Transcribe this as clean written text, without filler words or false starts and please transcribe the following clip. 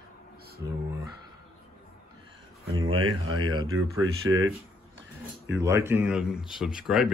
So anyway, I do appreciate you liking and subscribing.